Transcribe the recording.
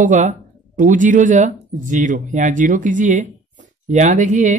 होगा 2 0 जा 0, यहाँ 0 कीजिए। यहाँ देखिए।